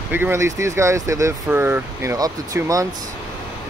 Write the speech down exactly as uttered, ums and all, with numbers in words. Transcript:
We can release these guys. They live for, you know, up to two months.